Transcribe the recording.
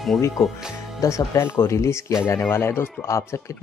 Movie को 10 अप्रैल को release किया जाने वाला है। दोस्तों आप सब कितना